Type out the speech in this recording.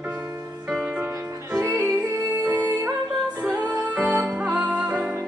We are miles apart.